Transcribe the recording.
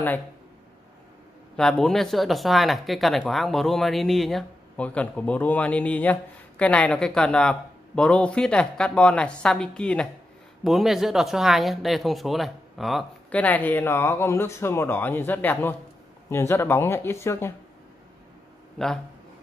Này dài 4,5 m đọt số 2 này, cây cần này của hãng Blumarine nhé, một cái cần của Blumarine nhé. Cái này là cái cần Profit này, carbon này, Sabiki này, 4,5 m đọt số 2 nhé. Đây là thông số này. Đó, cái này thì nó có nước sơn màu đỏ nhìn rất đẹp luôn, nhìn rất là bóng nhé, ít xước nhé. Đây.